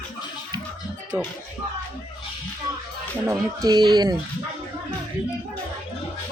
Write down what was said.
จก ขนมจีน